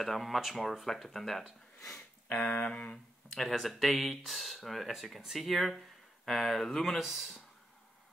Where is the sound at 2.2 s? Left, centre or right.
Left.